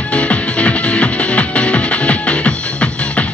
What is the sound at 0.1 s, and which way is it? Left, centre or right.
Music, left.